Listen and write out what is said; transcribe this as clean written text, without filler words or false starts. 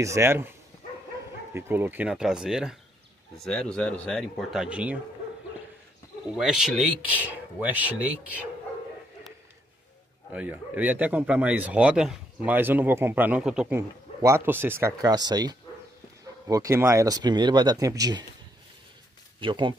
Zero. E coloquei na traseira. 000, importadinho. Westlake. Westlake. Aí, ó. Eu ia até comprar mais roda, mas eu não vou comprar não, que eu tô com 4 ou 6 carcaças aí. Vou queimar elas primeiro, vai dar tempo de eu comprar.